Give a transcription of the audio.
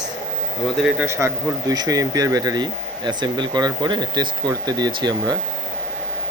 আমাদের এটা 60 volt 200 ampere battery assemble করার পরে টেস্ট করতে দিয়েছি আমরা।